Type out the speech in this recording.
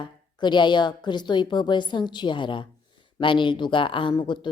그리하여 그리스도의 법을 성취하라. 만일 누가 아무것도